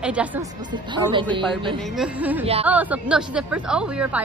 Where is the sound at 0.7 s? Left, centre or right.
Centre.